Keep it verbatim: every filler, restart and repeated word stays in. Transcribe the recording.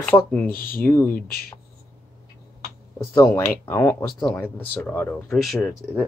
Fucking huge. What's the length? I want. What's the length of the Serato? I'm pretty sure it's, is it.